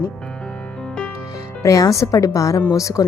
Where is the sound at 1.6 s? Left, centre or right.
Left.